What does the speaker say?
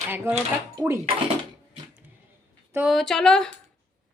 11টা 20। তো চলো।